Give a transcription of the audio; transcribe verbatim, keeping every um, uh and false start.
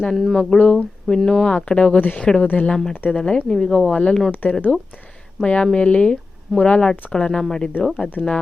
ನನ್ನ ಮಗಳು ಇನ್ನೂ ಆ ಕಡೆ ಹೋಗೋದು, ಈ ಕಡೆ ಹೋಗೋದು ಎಲ್ಲ ಮಾಡ್ತಿದ್ದಾಳೆ. ನೀವೀಗ ವಾಲಲ್ಲಿ ನೋಡ್ತಾ ಇರೋದು ಮಯಾಮಿಯಲ್ಲಿ ಮುರಾಲ್ ಆರ್ಟ್ಸ್ಗಳನ್ನು ಮಾಡಿದರು ಅದನ್ನು.